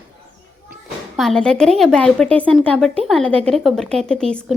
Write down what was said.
వాళ్ళ దగ్గరే ఇక బ్యాగ్ పెట్టేశాను కాబట్టి వాళ్ళ దగ్గరే కొబ్బరికాయ అయితే తీసుకున్నాను.